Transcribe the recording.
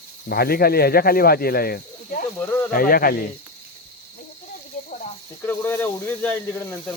भाली खाली, ह्याच्या खाली भात येला. बरोबर. ह्याच्या खाली. तिकडे कुठे उडवीत जाईल तिकडे नंतर.